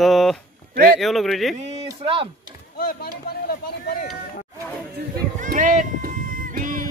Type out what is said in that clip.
तो ये लोग रेडी? विश्राम।